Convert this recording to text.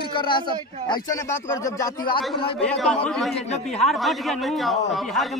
कर रहा है सब। ऐसा नहीं बात कर, जब जातिवाद को नहीं एक बात सोच लीजिए, जब बिहार बट गया नू तो बिहार के।